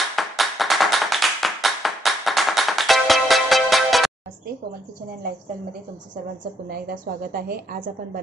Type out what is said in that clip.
Namaste, Komal kitchen and लाईफस्टाईलमध्ये तुमचं सर्वांचं पुन्हा एकदा स्वागत आहे. आज आपण